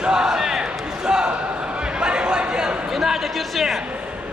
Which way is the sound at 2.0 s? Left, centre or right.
Right.